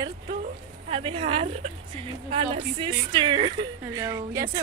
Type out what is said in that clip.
A dejar a la sister. Hello. Ya se.